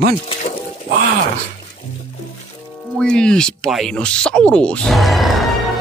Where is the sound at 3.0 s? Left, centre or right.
Centre.